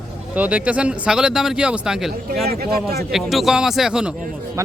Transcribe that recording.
তো দেখতেছেন ছাগলের দামের কি অবস্থা আঙ্কেল? একটু কম আছে এখনো। মানে।